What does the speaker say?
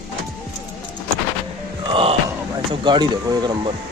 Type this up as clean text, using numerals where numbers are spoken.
भाई साहब गाड़ी देखो एक नंबर।